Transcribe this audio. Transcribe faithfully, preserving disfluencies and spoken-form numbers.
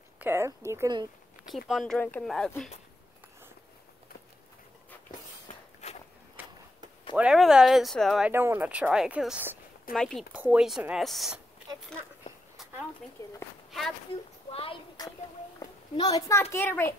Okay, you can keep on drinking that. Whatever that is, though, I don't want to try it because it might be poisonous. It's not. I don't think it is. Have you tried Gatorade? No, it's not Gatorade.